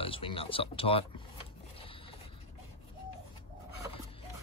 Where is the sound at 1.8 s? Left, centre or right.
Centre.